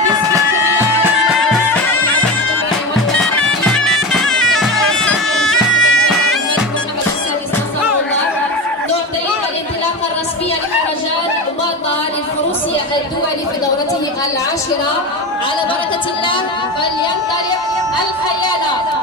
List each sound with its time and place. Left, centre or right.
1.5 s music: centre
3.2 s bagpipes: centre